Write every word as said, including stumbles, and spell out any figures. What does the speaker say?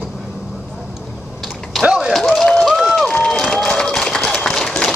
Hell yeah!